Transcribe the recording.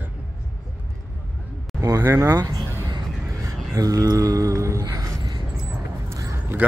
وهنا.